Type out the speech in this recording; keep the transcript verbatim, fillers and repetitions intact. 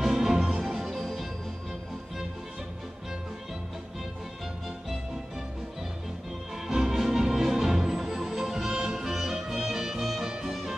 (no speech)